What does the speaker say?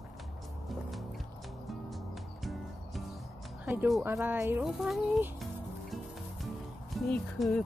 ให้ดูอะไรรู้ไหม นี่คือ